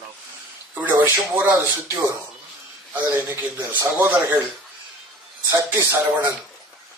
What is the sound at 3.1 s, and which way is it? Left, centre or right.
Speech, right.